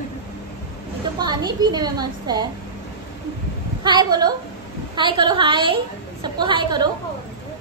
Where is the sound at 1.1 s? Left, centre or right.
Centre.